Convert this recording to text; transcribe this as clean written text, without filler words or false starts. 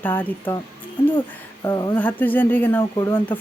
ಆದಿತ್ತು. ಒಂದು 10 ಜನರಿಗೆ ನಾವು ಕೊಡುವಂಥ.